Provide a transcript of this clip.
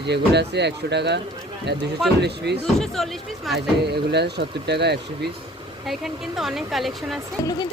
যেগুলো আছে 100 টাকা, 240 পিস। 240 পিস মাত্র। আর এগুলো আছে 70 টাকা, 100 পিস। এখানে কিন্তু অনেক কালেকশন আছে। এগুলো কিন্তু।